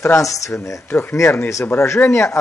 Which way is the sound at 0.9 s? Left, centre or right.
Left.